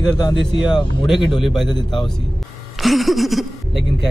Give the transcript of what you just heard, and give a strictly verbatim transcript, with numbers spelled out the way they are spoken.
करता आंदी सी या मुड़े की डोली पाई ते दित्ता उसी, लेकिन क्या।